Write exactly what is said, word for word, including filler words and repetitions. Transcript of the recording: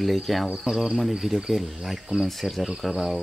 लेके आओ। और मन वीडियो के like comment share जरूर करवाओ।